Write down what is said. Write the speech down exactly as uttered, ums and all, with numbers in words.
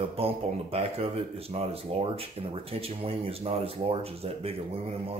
The bump on the back of it is not as large, and the retention wing is not as large as that big aluminum on.